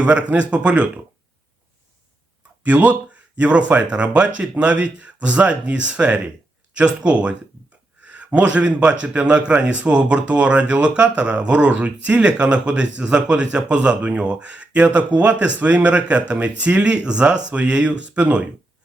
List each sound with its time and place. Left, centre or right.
0.0 s a man's voice: right
2.6 s a man's voice: right